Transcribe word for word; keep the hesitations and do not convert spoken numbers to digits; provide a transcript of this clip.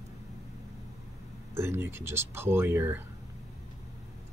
Then you can just pull your